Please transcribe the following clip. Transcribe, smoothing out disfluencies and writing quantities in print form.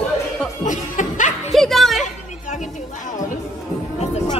Keep going. I be talking too loud. That's the problem.